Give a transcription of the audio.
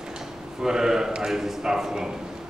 Fără a exista fond.